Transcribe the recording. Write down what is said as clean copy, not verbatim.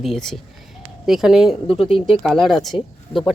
দিয়েছি। তো এখানে দুটো তিনটে কালার আছে। দোপাট্টা।